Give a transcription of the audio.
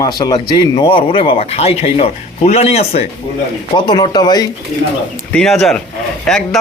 মাশাআল্লাহ, যেই নর, ওরে বাবা, খাই খাই নর, ফুল রানিং আছে। কত নরটা ভাই? 3000 একদম।